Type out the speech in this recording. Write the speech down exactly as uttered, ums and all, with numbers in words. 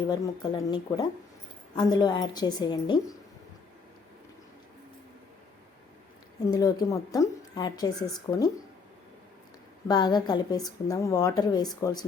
Liver ముక్కలన్నీ కూడా అందులో యాడ్ చేసేయండి. ఇందులోకి మొత్తం యాడ్ చేసేసుకొని బాగా కలిపేసుకుందాం. వాటర్ వేసుకోవాల్సిన.